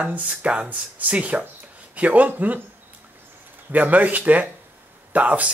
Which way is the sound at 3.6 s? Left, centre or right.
Right.